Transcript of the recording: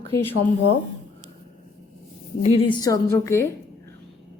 পক্ষেই সম্ভব গিরিশচন্দ্রকে।